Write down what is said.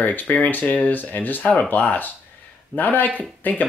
Experiences and just have a blast. Now that I can think